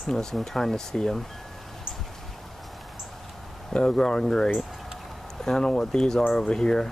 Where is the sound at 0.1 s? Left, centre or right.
Centre.